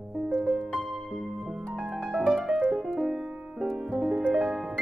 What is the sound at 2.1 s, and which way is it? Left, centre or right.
Music, centre.